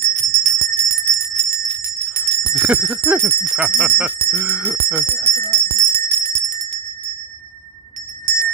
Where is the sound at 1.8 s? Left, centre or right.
Right.